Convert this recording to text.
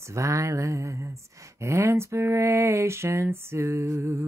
Violets, Inspiration Sue.